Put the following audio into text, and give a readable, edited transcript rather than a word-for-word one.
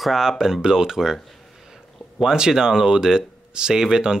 Crap and bloatware. Once you download it, save it on.